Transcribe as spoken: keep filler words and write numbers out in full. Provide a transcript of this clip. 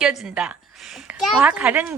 웃겨준다. 와, 가장.